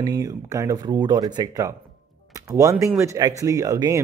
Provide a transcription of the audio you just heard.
Any kind of root or etc. One thing which actually again